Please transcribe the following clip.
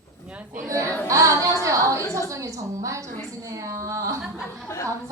안녕하세요. 아, 안녕하세요. 인사성이 정말 좋으시네요. 감사합니다.